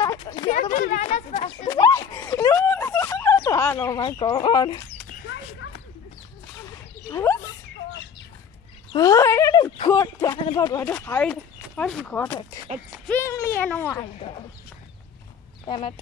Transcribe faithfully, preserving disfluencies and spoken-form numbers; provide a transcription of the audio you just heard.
We have to run as fast as we What? No, this isn't my plan. Oh my god. I was... Oh, I had a good plan about where to hide. I forgot it. Extremely annoyed. Damn it.